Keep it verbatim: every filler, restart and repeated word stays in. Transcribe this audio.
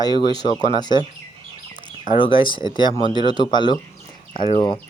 পায়ো গৈছোঁ, অকণ আছে। আৰু গাইজ, এতিয়া মন্দিৰতো পালোঁ আৰু।